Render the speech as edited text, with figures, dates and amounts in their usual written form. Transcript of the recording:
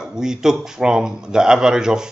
We took from the average of